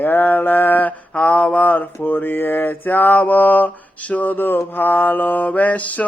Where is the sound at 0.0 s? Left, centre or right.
Left.